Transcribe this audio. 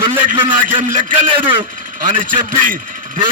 బుల్లెట్లు నాకేం లెక్కలేదు అని చెప్పి.